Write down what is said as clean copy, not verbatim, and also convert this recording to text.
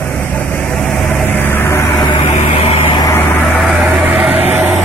(no speech)